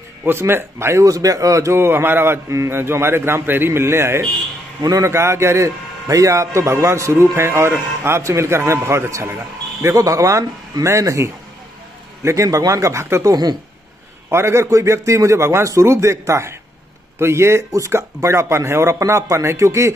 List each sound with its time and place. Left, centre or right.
0.2 s speech: right
1.0 s a man's voice: right
1.8 s speech: right
4.8 s a man's voice: right
9.8 s a man's voice: right
13.3 s speech: right
14.3 s a man's voice: right